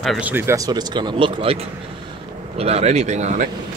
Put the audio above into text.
Obviously, that's what it's going to look like without anything on it.